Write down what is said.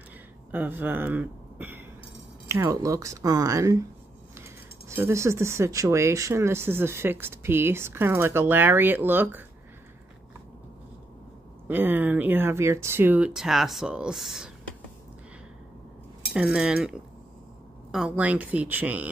of how it looks on. So this is the situation. This is a fixed piece, kind of like a lariat look. And you have your two tassels. And then a lengthy chain.